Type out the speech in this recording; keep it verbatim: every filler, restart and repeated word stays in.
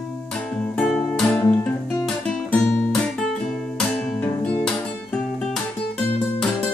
(no speech)